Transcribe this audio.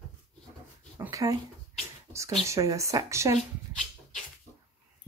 Okay, I'm just going to show you a section.